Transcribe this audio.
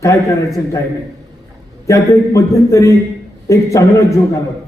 काय करायचं आणि काय नाही. त्यात एक मध्यंतरी एक चांगला जोक आला होता.